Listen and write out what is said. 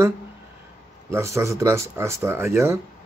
Las estás atrás hasta allá.